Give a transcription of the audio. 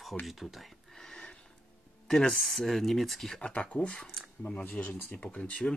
Wchodzi tutaj. Tyle z niemieckich ataków. Mam nadzieję, że nic nie pokręciłem.